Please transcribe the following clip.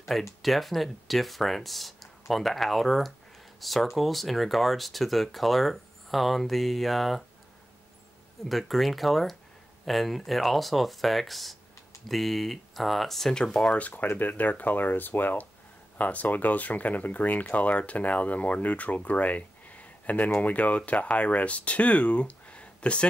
A definite difference on the outer circles in regards to the color on the green color, and it also affects the center bars quite a bit, their color as well. So it goes from kind of a green color to now the more neutral gray. And then when we go to high-res 2, the